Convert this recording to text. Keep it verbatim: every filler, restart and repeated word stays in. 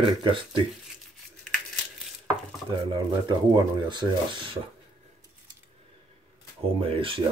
Herkästi. Täällä on näitä huonoja seassa. Homeisia.